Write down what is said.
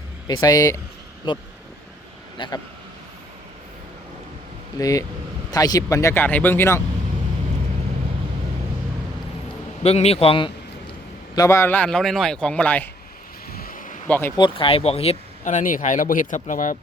ไปใส่ รถ นะครับ เลยถ่ายคลิปบรรยากาศให้เบิ้งพี่น้อง เบิ้งมีของ เราว่าร้านเราน้อยๆของบ่หลาย บอกให้โพดขายบอกให้เฮ็ดอันนั้นนี่ขายเราบ่เฮ็ดครับเราว่า